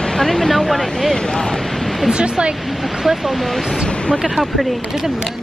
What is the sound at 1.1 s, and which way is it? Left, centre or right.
Speech, centre.